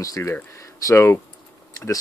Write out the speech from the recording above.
Through there. So the